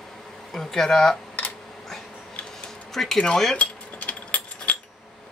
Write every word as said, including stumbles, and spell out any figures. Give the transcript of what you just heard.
We'll get our pricking iron.